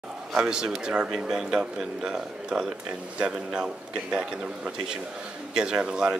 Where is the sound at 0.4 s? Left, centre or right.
Centre.